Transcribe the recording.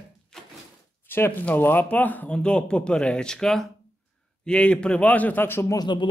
Вчеплена лапа, он до поперечка. Я її приважив так, щоб можна було.